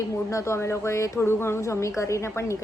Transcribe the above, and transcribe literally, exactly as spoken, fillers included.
Mood નહોતું. અમે લોકોએ થોડું ઘણું જમી કરીને પણ નીકળી.